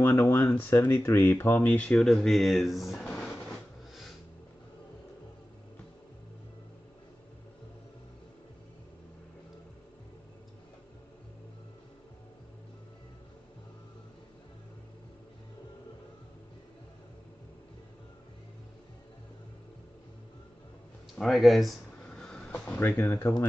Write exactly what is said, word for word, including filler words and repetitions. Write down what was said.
One to one seventy-three, Paul Mishio to Viz. All right, guys. Breaking in a couple minutes.